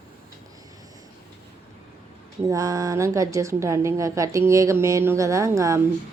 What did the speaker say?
నిదానం కట్ చేసుకుంటాను అండి. ఇంకా కటింగ్ మెయిన్ కదా. ఇంకా.